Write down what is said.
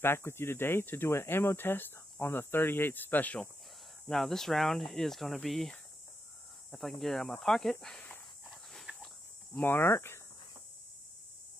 Back with you today to do an ammo test on the 38 Special. Now this round is going to be, if I can get it out of my pocket, Monarch.